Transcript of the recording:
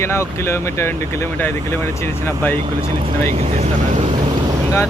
1 kilometre, 2 kilometre, 5 kilometre చిన్న చిన్న బైకులు, చిన్న చిన్న వెహికల్స్ చేస్తున్నారు. ఇంకా.